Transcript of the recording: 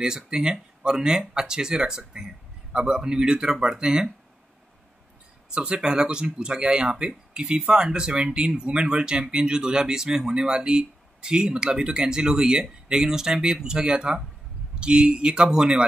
ले सकते हैं और उन्हें अच्छे से रख सकते हैं। अब अपनी वीडियो की तरफ बढ़ते हैं। सबसे पहला क्वेश्चन पूछा गया है यहाँ पे कि FIFA under 17 women world champion जो 2020 में होने वाली थी, मतलब अभी तो कैंसिल हो गई है, लेकिन उस टाइम पे ये पूछा गया था कि ये कब होने वाली।